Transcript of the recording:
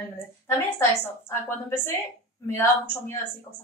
También está eso. Ah, cuando empecé me daba mucho miedo decir cosas.